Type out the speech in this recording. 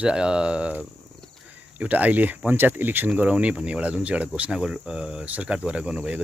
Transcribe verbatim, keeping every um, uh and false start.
एउटा अहिले पञ्चायत इलेक्सन गराउने भन्ने एउटा जुन चाहिँ एउटा घोषणा गर् सरकारद्वारा गर्नुभएको।